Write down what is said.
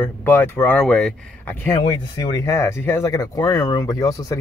But we're on our way. I can't wait to see what he has. He has like an aquarium room, but he also said